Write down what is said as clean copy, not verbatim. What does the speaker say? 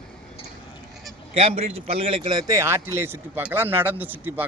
Cambridge பல்கலைக்கழகத்தை ஆற்றிலே சுற்றி பார்க்கலாம், நடந்து சுற்றி பார்க்கலாம்.